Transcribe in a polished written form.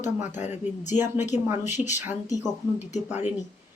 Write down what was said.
কথা মাথায় রাখবেন, যে আপনাকে মানসিক শান্তি কখনো দিতে পারেনি।